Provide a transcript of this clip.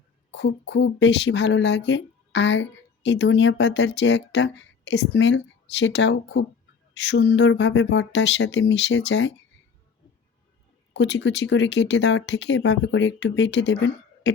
খুব খুব বেশি ভালো লাগে। আর এই ধনিয়া পাতার যে একটা স্মেল, সেটাও খুব সুন্দরভাবে ভর্তার সাথে মিশে যায়। কুচি কুচি করে কেটে দেওয়ার থেকে এভাবে করে একটু বেটে দেবেন।